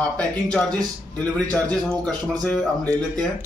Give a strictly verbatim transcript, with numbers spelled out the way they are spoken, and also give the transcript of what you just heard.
Packing charges, delivery charges वो customer से हम ले लेते हैं।